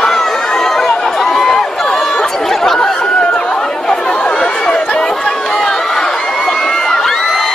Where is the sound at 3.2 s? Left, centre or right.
Left.